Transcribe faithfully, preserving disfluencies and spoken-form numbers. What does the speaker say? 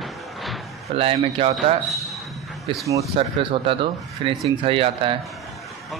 Ply में क्या होता है, स्मूथ सरफेस होता है तो फिनिशिंग सही आता है।